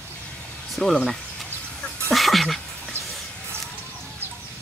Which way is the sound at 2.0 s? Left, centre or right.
Centre.